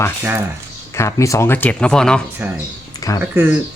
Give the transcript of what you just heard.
ใช่ ครับมี2กับ7นะพ่อเนาะ ใช่ ครับ ก็คือ